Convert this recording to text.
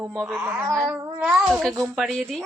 ঘুমাবে মনে হয়, তোকে ঘুম পাড়িয়ে দিই।